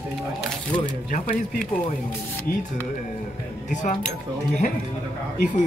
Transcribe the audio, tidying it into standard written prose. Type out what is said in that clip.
Japanese people, eat this one the end. If